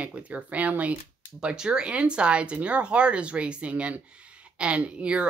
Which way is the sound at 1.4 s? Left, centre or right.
Centre.